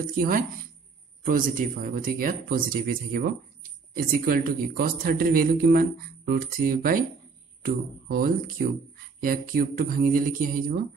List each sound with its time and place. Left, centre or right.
0.0 s speech: right